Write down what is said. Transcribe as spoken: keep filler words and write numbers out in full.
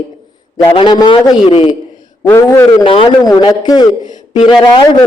கவனமாக இரு. ஒவ்வொரு நாளும் உனக்கு பிறரால்.